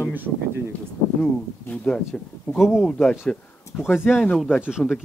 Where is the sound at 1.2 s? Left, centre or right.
Centre.